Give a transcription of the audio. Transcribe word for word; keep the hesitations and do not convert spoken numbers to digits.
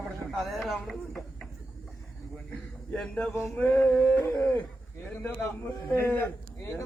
അതേ രാമ, എന്റെ പൊമ്മേ, എന്റെ പൊമ്മേ.